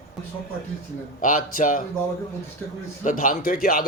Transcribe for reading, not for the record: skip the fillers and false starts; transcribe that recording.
সব পাঠিয়েছিলেন। আচ্ছা, ওই বাবাকে প্রতিষ্ঠা করেছিলেন। তো ধাম থেকে কি আদৌ?